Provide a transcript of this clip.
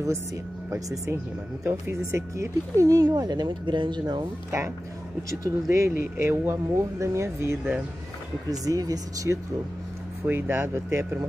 Você. Pode ser sem rima. Então eu fiz esse aqui, é pequenininho, olha, não é muito grande não, tá? O título dele é O Amor da Minha Vida. Inclusive, esse título foi dado até por uma